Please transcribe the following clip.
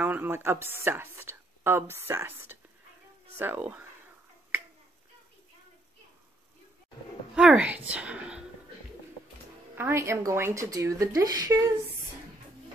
I'm like obsessed. Obsessed. So, all right. I am going to do the dishes.